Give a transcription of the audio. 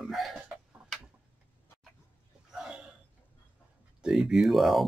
Debut album.